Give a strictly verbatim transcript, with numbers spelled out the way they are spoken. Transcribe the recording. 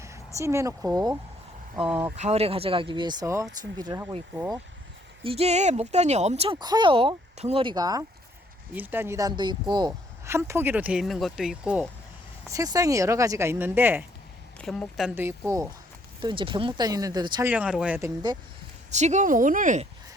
찜해놓고 어, 가을에 가져가기 위해서 준비를 하고 있고, 이게 목단이 엄청 커요. 덩어리가 일 단, 이 단도 있고 한 포기로 돼 있는 것도 있고 색상이 여러 가지가 있는데 백목단도 있고 또 이제 백목단 있는데도 촬영하러 가야 되는데 지금 오늘.